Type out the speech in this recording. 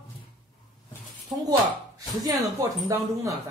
通过实践的过程当中呢，咱。